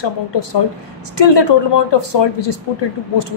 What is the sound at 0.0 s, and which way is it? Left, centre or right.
A woman's voice, left.